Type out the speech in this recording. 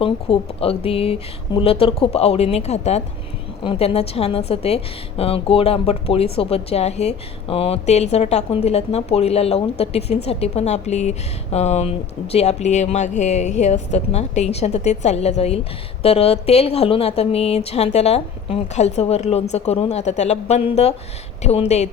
पण खूप अगदी मुलं तर खूप आवडीने खातात. त्यांना छान असं ते गोड आंबट पोळीसोबत जे आहे तेल जर टाकून दिलं ना पोळीला लावून, तर टिफिनसाठी पण आपली जे आपली मागे हे असतात ना टेन्शन, तर ते चाललं जाईल. तर तेल घालून आता मी छान त्याला खालचं वर लोणचं करून आता त्याला बंद ठेवून द्यायचं.